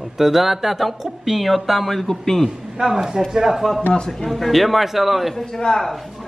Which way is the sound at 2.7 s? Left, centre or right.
Centre.